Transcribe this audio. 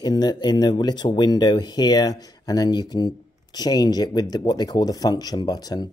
In the little window here, and then you can change it with what they call the function button.